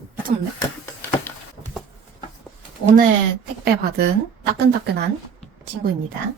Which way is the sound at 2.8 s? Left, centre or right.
Right.